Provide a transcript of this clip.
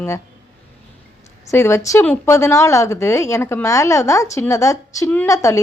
So இது வச்சு 30 நாள் ஆகுது. எனக்கு மேலே தான் சின்னதாக சின்ன தளிர்.